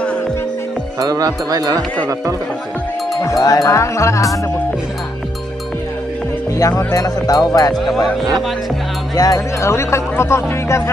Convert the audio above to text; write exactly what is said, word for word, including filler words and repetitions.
ᱠᱷᱟᱨᱟᱯ ᱨᱟᱛ ᱵᱟᱭ ᱞᱟᱲᱟᱜ ᱛᱚ ᱛᱚᱞ ᱠᱟᱜ ᱥᱮ। ᱵᱟᱭ ᱵᱟᱝ ᱞᱟᱲᱟᱜᱼᱟ ᱦᱟᱱᱮ ᱵᱟᱠᱚ ᱯᱮᱭᱟ ᱦᱚᱸ ᱛᱟᱦᱮᱱᱟ ᱥᱮ ᱛᱟᱣ ᱵᱟᱭ ᱟᱪᱠᱟ ᱵᱟᱭ ᱭᱟ। ᱟᱹᱣᱨᱤ ᱠᱷᱚᱡ ᱠᱚ ᱵᱚᱛᱚᱨ ᱦᱚᱪᱚᱭ ᱠᱟᱱ।